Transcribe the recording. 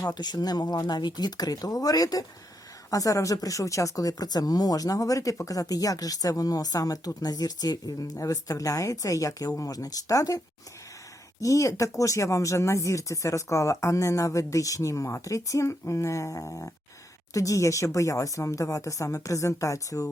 Багато що не могла навіть відкрито говорити. А зараз вже прийшов час, коли про це можна говорити, показати, як же ж це воно саме тут на зірці виставляється, як його можна читати. І також я вам вже на зірці це розклала, а не на ведичній матриці. Тоді я ще боялась вам давати саме презентацію.